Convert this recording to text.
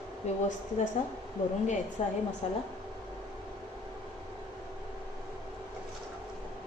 व्यवस्थित असा भरून घ्यायचा आहे मसाला.